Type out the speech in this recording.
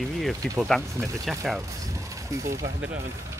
Of people dancing at the checkouts.